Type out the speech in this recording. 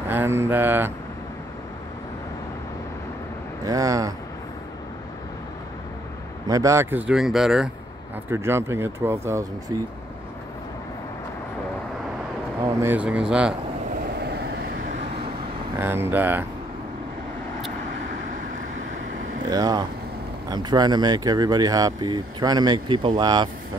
And yeah, my back is doing better after jumping at 12,000 feet. So how amazing is that? And yeah, I'm trying to make everybody happy, trying to make people laugh.